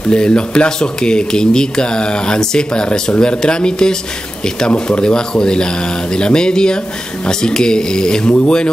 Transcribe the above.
Los plazos que indica ANSES para resolver trámites, estamos por debajo de la media, así que es muy bueno.